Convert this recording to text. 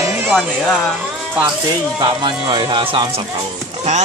棍嚟啦。百幾200蚊喎，你睇下39。睇下。